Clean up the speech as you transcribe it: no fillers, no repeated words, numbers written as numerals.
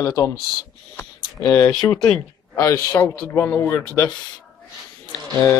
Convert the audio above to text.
Skeletons. Shooting. I shouted one ogre to death.